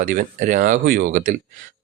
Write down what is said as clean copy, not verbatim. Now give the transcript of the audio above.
അധിപൻ രാഹുയോഗത്തിൽ.